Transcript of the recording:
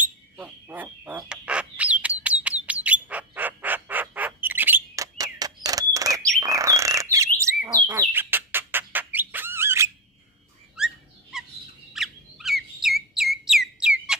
(no speech)